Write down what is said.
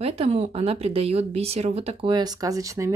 Поэтому она придает бисеру вот такое сказочное.